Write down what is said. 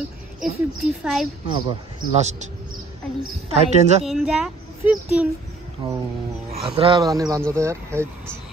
ए 55। अब लास्ट। अनि 5 10 जा? 10 जा 15। खतरा जाने भान्जा त यार। है।